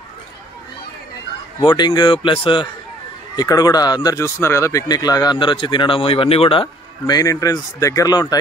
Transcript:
Boating plus ఇక్కడ కూడా అందరు చూస్తున్నారు కదా, పిక్నిక్ లాగా అందరు వచ్చి తినడము, ఇవన్నీ కూడా మెయిన్ ఎంట్రన్స్ దగ్గరలో ఉంటాయి.